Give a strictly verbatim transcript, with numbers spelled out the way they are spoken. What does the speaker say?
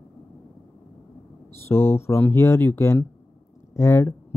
So from here you can add.